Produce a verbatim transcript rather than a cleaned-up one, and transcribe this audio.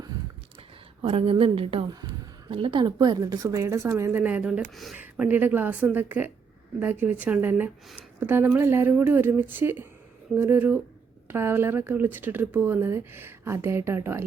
ഉറങ്ങുന്നുണ്ട് കേട്ടോ. നല്ല തണുപ്പായിരുന്നു കേട്ടോ. സുബൈയുടെ സമയം തന്നെ ആയതുകൊണ്ട് വണ്ടിയുടെ ഗ്ലാസ് എന്തൊക്കെ ഇതാക്കി വെച്ചുകൊണ്ട് തന്നെ. അപ്പോൾ നമ്മളെല്ലാവരും കൂടി ഒരുമിച്ച് ഇങ്ങനൊരു ട്രാവലറൊക്കെ വിളിച്ചിട്ട് ട്രിപ്പ് പോകുന്നത് ആദ്യമായിട്ടാണ് കേട്ടോ.